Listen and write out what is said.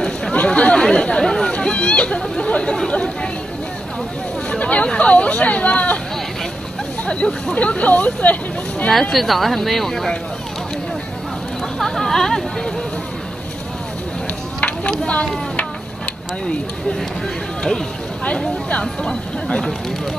流口水了，流口水。来最早的还没有呢。还有一只，还有一只，还是这样做。还有。